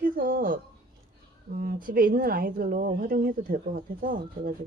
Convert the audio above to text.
해서 집에 있는 아이들로 활용해도 될 것 같아서 제가 지금.